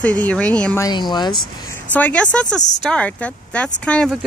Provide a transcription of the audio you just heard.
The uranium mining was. So I guess that's a start. That's kind of a good.